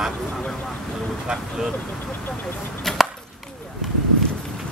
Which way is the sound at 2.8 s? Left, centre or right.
Centre.